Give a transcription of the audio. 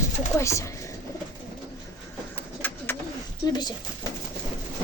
Успокойся. Не бійся.